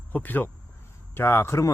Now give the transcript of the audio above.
호피석. 자, 그러면.